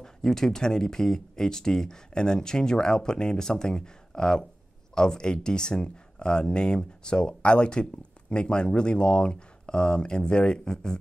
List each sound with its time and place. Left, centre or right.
0.0 s speech: centre